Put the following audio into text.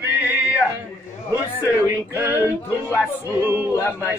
O seu encanto, a sua magia.